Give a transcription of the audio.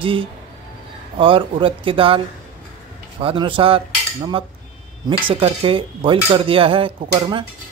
और उड़द की दाल, स्वाद अनुसार नमक मिक्स करके बॉईल कर दिया है कुकर में।